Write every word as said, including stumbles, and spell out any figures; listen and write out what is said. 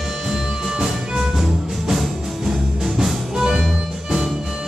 (no speech)